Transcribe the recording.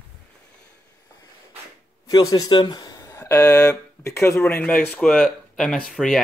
Fuel system, because we're running Megasquirt MS3N,